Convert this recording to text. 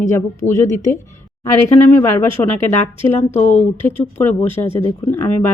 যাব পুজো দিতে। আর এখানে আমি বারবার সোনাকে ডাকছিলাম, তো উঠে চুপ করে বসে আছে। দেখুন, আমি।